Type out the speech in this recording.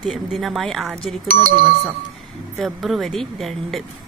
ദിനമായി ആചരിക്കുന്ന ദിവസം ഫെബ്രുവരി 2.